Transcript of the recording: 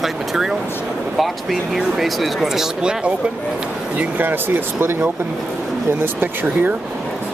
Type material. The box beam here basically is going to split open, and you can kind of see it splitting open in this picture here.